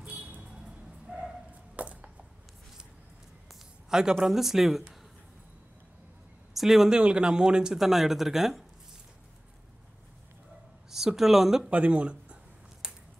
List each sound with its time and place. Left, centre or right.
0.0 s a sound: right
0.5 s bow-wow: centre
1.8 s a sound: right
3.9 s speech: centre
6.5 s speech: centre
6.9 s speech: right
7.8 s speech: centre
10.9 s speech: centre
11.7 s speech: right